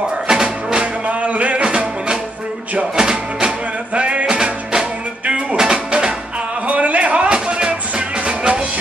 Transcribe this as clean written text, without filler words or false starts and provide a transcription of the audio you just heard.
Drink my liquor from an old fruit jar. Do anything that you wanna do. But I honey, lay off of them shoes and don't you.